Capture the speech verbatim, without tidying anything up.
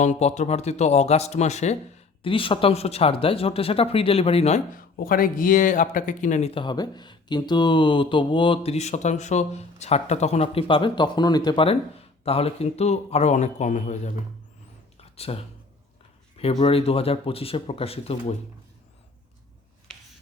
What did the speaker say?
পত্রভারতী তো অগাস্ট মাসে তিরিশ শতাংশ ছাড় দেয়, যেটা সেটা ফ্রি ডেলিভারি নয়, ওখানে গিয়ে আপনাকে কিনে নিতে হবে, কিন্তু তবুও তিরিশ শতাংশ ছাড়টা তখন আপনি পাবেন, তখনও নিতে পারেন, তাহলে কিন্তু আরও অনেক কমে হয়ে যাবে। আচ্ছা, ফেব্রুয়ারি দু হাজার পঁচিশে প্রকাশিত বই।